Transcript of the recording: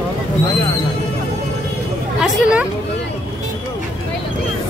ଆସୁନ।